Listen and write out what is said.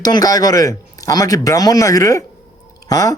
কীর্তন কায় করে? আমার কি ব্রাহ্মণ নাকি রে? হ্যাঁ?